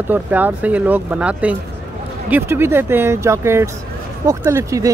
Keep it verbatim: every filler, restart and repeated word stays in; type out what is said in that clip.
और प्यार से ये लोग बनाते हैं, गिफ्ट भी देते हैं, जैकेट्स, मुख्तलिफ़ चीज़ें।